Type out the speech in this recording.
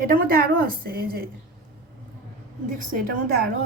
এটার মধ্যে আরও আছে, এই যে দেখছো, এটার মধ্যে আরও।